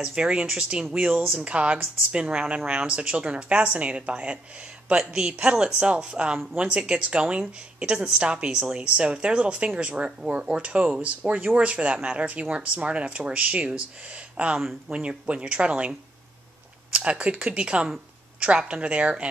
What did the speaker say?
Very interesting wheels and cogs that spin round and round, so children are fascinated by it. But the pedal itself, once it gets going, it doesn't stop easily. So if their little fingers were or toes, or yours for that matter, if you weren't smart enough to wear shoes when you're treadling, could become trapped under there.